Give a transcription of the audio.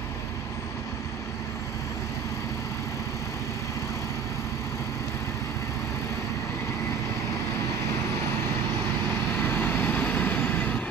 (no speech)